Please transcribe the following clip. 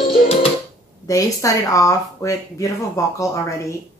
They started off with beautiful vocal already.